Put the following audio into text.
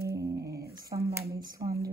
Somebody's wondering.